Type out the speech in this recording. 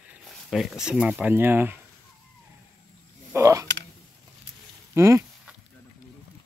Baik, senapannya. Oh.